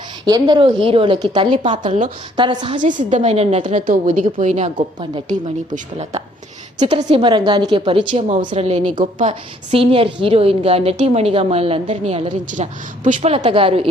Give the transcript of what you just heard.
ఎందరో హీరోలకి తల్లి పాత్రలో తన సహజ సిద్ధమైన నటనతో ఒదిగిపోయిన గొప్ప నటీమణి పుష్పలత. చిత్రసీమ రంగానికి పరిచయం అవసరం లేని గొప్ప సీనియర్ హీరోయిన్గా, నటీమణిగా మనల్ని అలరించిన పుష్పలత గారు.